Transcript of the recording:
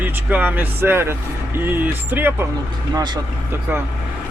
Річками Серет і Стрепа, ну, наша така.